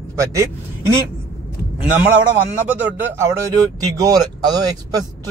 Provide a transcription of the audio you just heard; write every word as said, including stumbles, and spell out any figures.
പറ്റി. ഇനി നമ്മളവിടെ വന്നപ്പോൾ തൊട്ട് അവിടെ ഒരു ടിഗോർ അതോ എക്സ്പ്രസ്.